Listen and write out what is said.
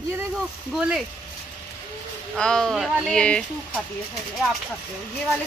ये देखो गोले, और ये वाले अंशु खाती है सर, ये आप खाते हो। ये वाले।